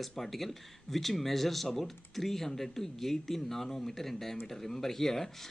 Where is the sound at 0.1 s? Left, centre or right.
Centre.